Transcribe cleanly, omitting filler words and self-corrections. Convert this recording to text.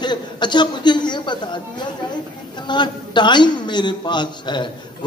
अच्छा, मुझे ये बता दिया जाए कितना टाइम मेरे पास है।